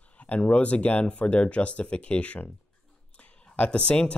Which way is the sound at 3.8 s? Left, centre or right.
Left.